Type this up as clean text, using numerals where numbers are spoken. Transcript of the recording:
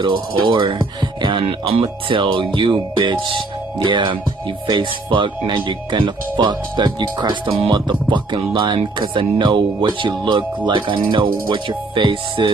Little whore. And I'ma tell you, bitch, yeah, you face fuck, now you're gonna fuck up. You crossed the motherfucking line, 'cause I know what you look like, I know what your face is.